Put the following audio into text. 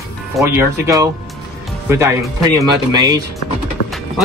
4 years ago, which I am pretty much amazed.